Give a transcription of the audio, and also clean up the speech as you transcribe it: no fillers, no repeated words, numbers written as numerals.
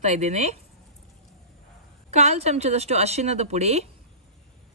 ಇದ್ದೀನಿ. 1/4 ಚಮಚದಷ್ಟು ಅರಿಶಿನದ ಪುಡಿ.